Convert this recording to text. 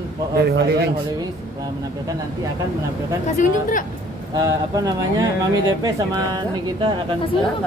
Dari Holy Wings. Holy Wings menampilkan, nanti akan menampilkan Kasih unjuk, Dra. Apa namanya, Mami DP sama Nikita akan.